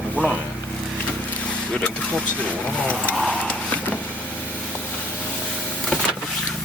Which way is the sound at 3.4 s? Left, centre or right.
Left.